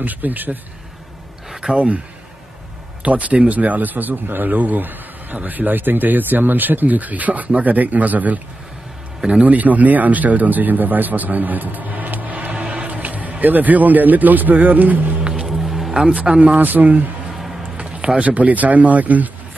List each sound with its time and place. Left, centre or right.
0.0 s speech: right
1.6 s speech: right
3.0 s speech: right
9.4 s speech: right
12.7 s music: right
13.4 s speech: right
15.2 s music: right
15.5 s music: centre
16.3 s speech: right
16.5 s speech: right
17.3 s music: centre
17.7 s a sound: right
18.3 s speech: right